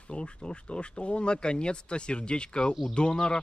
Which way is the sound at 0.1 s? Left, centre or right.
Left.